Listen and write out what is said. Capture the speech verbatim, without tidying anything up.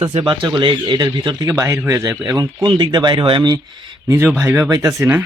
বাচ্চাগুলো এটার ভিতর থেকে বাহির হয়ে যায় এবং কোন দিক দিয়ে বাহির হয় আমি নিজেও ভাইবা পাইতাছি না।